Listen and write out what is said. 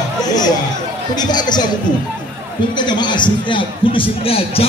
Yawa, kuɗi ba aka sa muku. Kun ga jama'a sun tsaya, kudu sun tsaya.